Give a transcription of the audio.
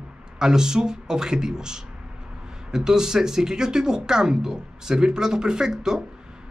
A los subobjetivos. Entonces, si es que yo estoy buscando servir platos perfectos,